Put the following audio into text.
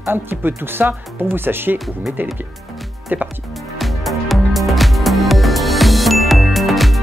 Un petit peu tout ça pour que vous sachiez où vous mettez les pieds. C'est parti.